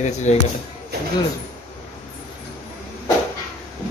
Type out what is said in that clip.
গেছে জায়গাটা, বুঝতে পেরেছো?